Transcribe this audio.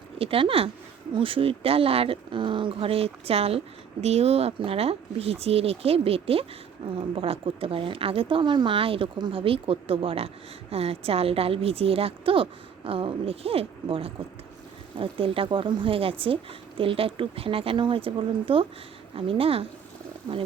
এটা না মুসুরির ডাল আর ঘরের চাল দিয়েও আপনারা ভিজিয়ে রেখে বেটে বড়া করতে পারেন। আগে তো আমার মা এরকমভাবেই করতো বড়া, চাল ডাল ভিজিয়ে রাখতো, রেখে বড়া করতো। তেলটা গরম হয়ে গেছে। তেলটা একটু ফেনা কেন হয়েছে বলুন তো? আমি না মানে।